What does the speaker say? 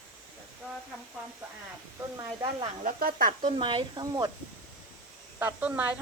แล้วก็ทำความสะอาดต้นไม้ด้านหลัง แล้วก็ตัดต้นไม้ทั้งหมด ตัดต้นไม้